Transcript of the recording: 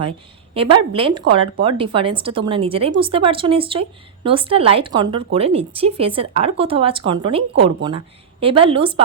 হয়। এবার ব্লেন্ড করার পর ডিফারেন্সটা তোমরা নিজেরাই বুঝতে পারছো নিশ্চয়ই। নোজটা লাইট কন্ট্যুর করে নিচ্ছি, ফেসের আর কোথাও আজ কন্ট্যুরিং করব না। এবার লুজ।